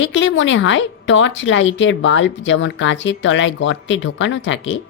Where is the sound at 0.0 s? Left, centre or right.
Left.